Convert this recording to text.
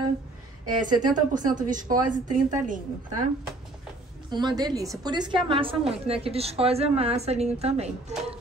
70% viscose e 30% linho, tá? Uma delícia. Por isso que amassa muito, né? Que viscose amassa, linho também.